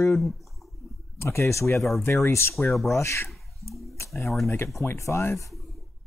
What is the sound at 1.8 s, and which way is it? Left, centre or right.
Speech, centre.